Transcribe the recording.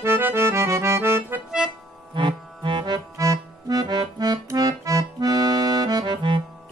(no speech)